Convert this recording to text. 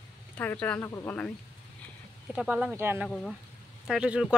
থাক, এটা রান্না করবো না আমি, এটা পারলাম এটা রান্না করবো। তাই একটু।